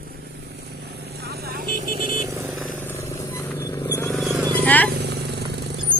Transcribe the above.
ฮะ